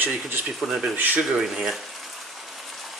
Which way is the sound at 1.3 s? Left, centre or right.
Centre.